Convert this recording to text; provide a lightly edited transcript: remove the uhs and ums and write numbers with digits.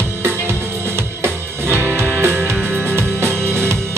(no speech)